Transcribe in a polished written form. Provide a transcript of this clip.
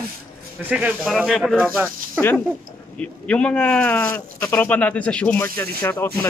Kasi para may yan, yung mga katropa natin sa Shoemart yan, i-shout out mo na.